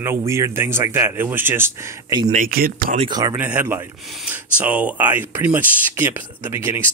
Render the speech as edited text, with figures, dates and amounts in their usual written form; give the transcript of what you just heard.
No weird things like that. It was just a naked polycarbonate headlight. So I pretty much skipped the beginning.